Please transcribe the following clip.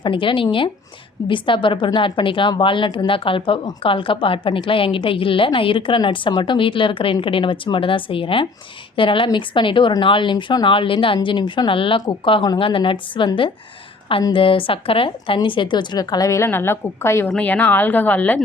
பண்ணிக்கிறேன். நீங்கள் பிஸ்தா பருப்பு இருந்தால் ஆட் பண்ணிக்கலாம், வால்நட் இருந்தால் கால் கப் ஆட் பண்ணிக்கலாம். என்கிட்ட இல்லை, நான் இருக்கிற நட்ஸை மட்டும் வீட்டில் இருக்கிற இன்க்ரீடியன்ட் வச்சு மட்டும் தான் செய்கிறேன். இதை நல்லா மிக்ஸ் பண்ணிவிட்டு ஒரு 4 நிமிஷம், 4லேருந்து 5 நிமிஷம் நல்லா குக் ஆகணுங்க. அந்த நட்ஸ் வந்து அந்த சர்க்கரை தண்ணி சேர்த்து வச்சுருக்க கலவையில் நல்லா குக்காகி வரணும். ஏன்னா ஆல்கஹாலில்.